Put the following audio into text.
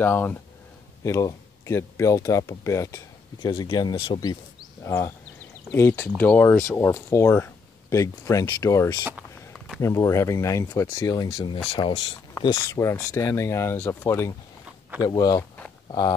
Down, it'll get built up a bit because again this will be 8 doors or 4 big French doors. Remember, we're having 9-foot ceilings in this house. This, what I'm standing on, is a footing that will